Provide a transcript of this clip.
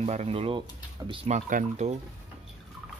Bareng dulu, habis makan tuh.